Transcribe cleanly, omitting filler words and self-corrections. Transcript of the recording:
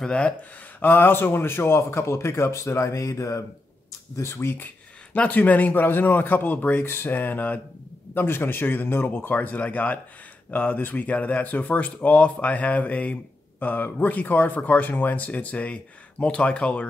For that. I also wanted to show off a couple of pickups that I made this week. Not too many, but I was in on a couple of breaks, and I'm just going to show you the notable cards that I got this week out of that. So first off, I have a rookie card for Carson Wentz. It's a multicolor.